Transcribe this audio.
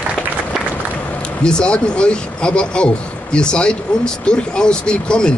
Wir sagen euch aber auch, ihr seid uns durchaus willkommen.